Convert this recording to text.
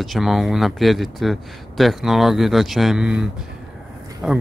Ćemo unaprijediti tehnologiju, da će.